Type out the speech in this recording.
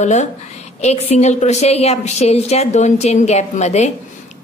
एक single crochet या शेलच्या 2 chain गॅपमध्ये.